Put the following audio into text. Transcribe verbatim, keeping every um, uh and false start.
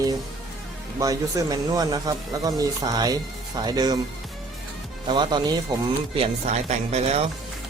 ใบ user manual นะครับ แล้วก็มีสายสายเดิม แต่ว่าตอนนี้ผมเปลี่ยนสายแต่งไปแล้ว